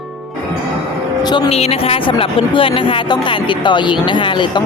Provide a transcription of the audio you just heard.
ช่วงนี้นะคะสำหรับเพื่อนๆนะคะ ต้องการติดต่อหญิงนะคะ หรือต้อง